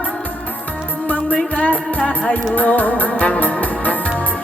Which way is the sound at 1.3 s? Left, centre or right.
Left.